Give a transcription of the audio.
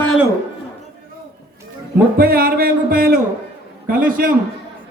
రూపాయలు, 36,000 రూపాయలు కలుష్యం.